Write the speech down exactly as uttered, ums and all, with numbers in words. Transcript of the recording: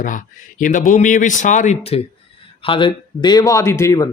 இந்த பூமியை விசாரித்து அது தேவாதி தேவன்.